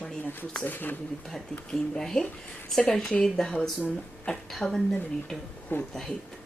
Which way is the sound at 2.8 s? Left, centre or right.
Left.